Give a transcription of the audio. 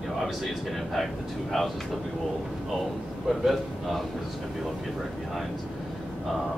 Obviously it's going to impact the two houses that we will own quite a bit, because it's going to be located right behind.